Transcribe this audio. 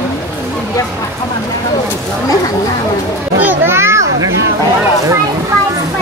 ไม่หันหน้ามา อีกแล้ว ไป